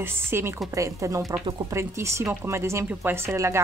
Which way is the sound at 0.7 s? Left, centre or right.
Right.